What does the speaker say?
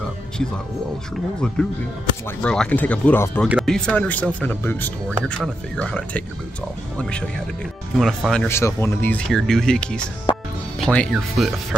Up. She's like, whoa, sure was a doozy. Like, bro, I can take a boot off, bro. Get up. You found yourself in a boot store and you're trying to figure out how to take your boots off. Let me show you how to do it. You want to find yourself one of these here doohickeys. Plant your foot.